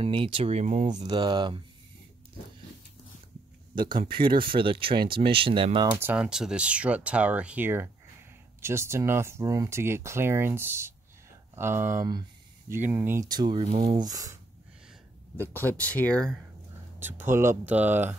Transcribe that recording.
Need to remove the computer for the transmission that mounts onto this strut tower here. Just enough room to get clearance. You're gonna need to remove the clips here to pull up the